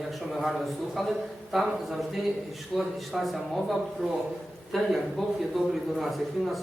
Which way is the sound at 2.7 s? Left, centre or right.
Centre.